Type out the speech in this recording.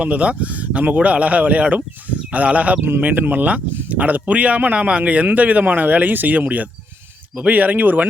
குழந்தை தான் நம்ம கூட அழகாக விளையாடும், அதை அழகாக மெயின்டைன் பண்ணலாம். ஆனால் அது புரியாமல் நாம் அங்கே எந்த விதமான வேலையும் செய்ய முடியாது. இப்போ போய் இறங்கி ஒரு வண்டி.